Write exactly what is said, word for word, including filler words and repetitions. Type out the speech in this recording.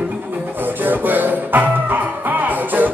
Àjẹpẹ́.